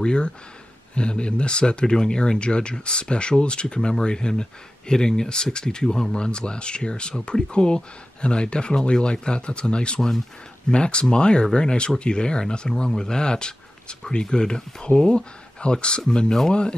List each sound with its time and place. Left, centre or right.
0.0 s speech: left